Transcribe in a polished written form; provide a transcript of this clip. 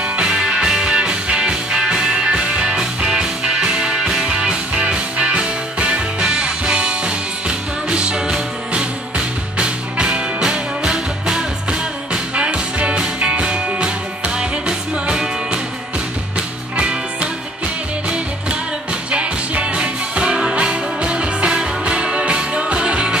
Fell asleep on the shoulder. And when I woke up, I was covered in questions. We had a fire that smoldered. We suffocated in a cloud of rejection. I like the one you said I'll never ignore you.